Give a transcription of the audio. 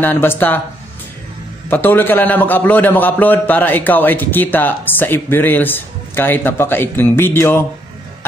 Basta patuloy ka lang na mag-upload na mag-upload para ikaw ay kikita sa FB Reels kahit napakaikling video.